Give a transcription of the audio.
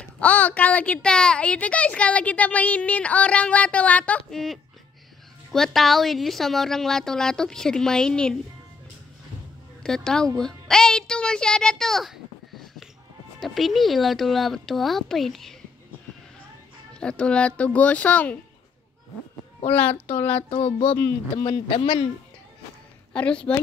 Oh, kalau kita itu guys, kalau kita mainin orang lato-lato, gue tahu ini sama orang lato-lato bisa dimainin. Gak tahu gue. Itu masih ada tuh. Tapi ini lato-lato apa ini? Lato-lato gosong. Oh, lato-lato bom, teman-teman. Harus banyak.